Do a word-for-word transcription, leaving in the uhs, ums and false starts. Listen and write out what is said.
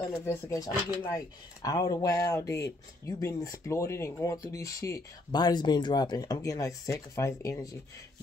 An investigation. I'm getting like all the while that you've been exploited and going through this shit, body's been dropping. I'm getting like sacrifice energy.